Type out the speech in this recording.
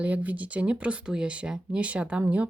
Ale jak widzicie, nie prostuję się, nie siadam, nie